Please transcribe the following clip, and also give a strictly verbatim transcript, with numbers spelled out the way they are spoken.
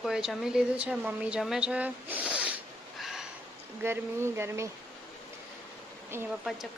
કોઈ જમી લીધું છે, મમ્મી જમે છે. ગરમી ગરમી. અહીંયા પપ્પા ચક્કર.